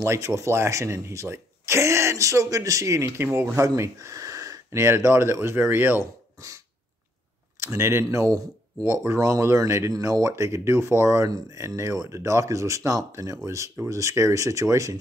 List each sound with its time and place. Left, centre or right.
0.0 s speech: right
6.4 s throat clearing: right
7.6 s speech: right